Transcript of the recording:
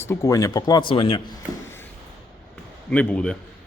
Стукування, поклацування не буде.